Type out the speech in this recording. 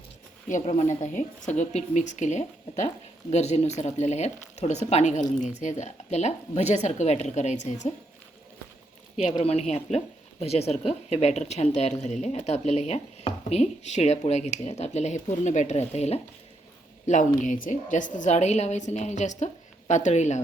याप्रमाणे आता हे सगळं पीठ मिक्स केलं आहे. आता गरजेनुसार आपल्याला ह्यात थोडंसं पाणी घालून घ्यायचं आहे. आपल्याला भज्यासारखं बॅटर करायचं आहे याचं. याप्रमाणे हे आपलं भज्यासारखं हे बॅटर छान तयार झालेलं आहे. आता आपल्याला ह्या मी शिळ्या पोळ्या घेतलेल्या आहेत. आपल्याला हे पूर्ण बॅटर आता ह्याला लावून घ्यायचं आहे. जास्त जाडही लावायचं नाही आणि जास्त पातळही लावायचं.